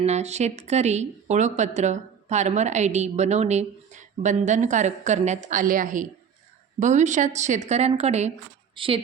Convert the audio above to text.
शेतकरी ओळखपत्र, farmer ID बनवणे बंधनकारक करण्यात आले आहे. भविष्यात शेतकऱ्यांकडे.